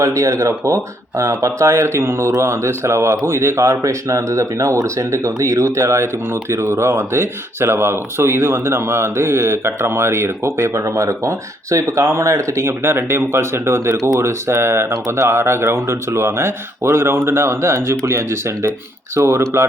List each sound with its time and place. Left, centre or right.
0.0 s speech: right
13.9 s speech: right
14.2 s speech: right